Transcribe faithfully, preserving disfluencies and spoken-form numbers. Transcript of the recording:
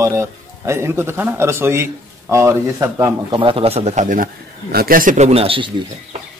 और इनको दिखाना रसोई और ये सब का कमरा थोड़ा सा दिखा देना, कैसे प्रभु ने आशीष दी है।